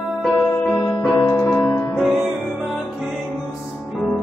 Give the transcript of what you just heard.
네 음악이.